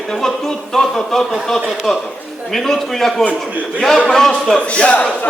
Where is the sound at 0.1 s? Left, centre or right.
Centre.